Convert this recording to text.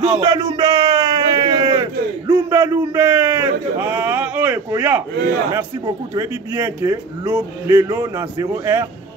Lumbe lumbe lumbe lumbe, ah, oyo ekoya. Merci beaucoup. Toyebi bien ke lelo na 0 heure.